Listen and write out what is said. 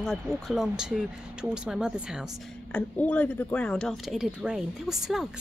I'd walk along towards my mother's house, and all over the ground after it had rained, there were slugs.